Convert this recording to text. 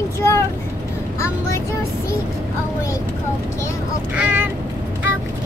Your seat away, okay? Okay.